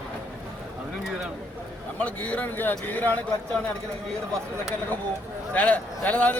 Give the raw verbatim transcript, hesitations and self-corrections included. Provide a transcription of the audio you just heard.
അതിനും ഗിയറാണ്. നമ്മൾ ഗിയറാണ്, ഗിയറാണ്, ക്ലച്ചാണ്. ഇടയ്ക്കിടയ്ക്ക് ഗിയർ ഫസ്റ്റ് സെക്കൻഡിലൊക്കെ പോകും. ചില ചില.